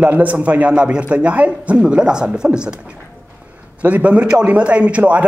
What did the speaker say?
ላለ ጽንፈኛና ብሔርተኛ ኃይል ዝም ብለን አሳልፈን ልንሰጥ አንችልም። ስለዚህ በምርጫው ሊመጣ የሚችለው